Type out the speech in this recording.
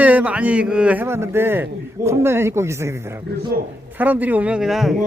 많이 해봤는데 컵라면이 꼭 있어야 되더라고요. 사람들이 오면 그냥.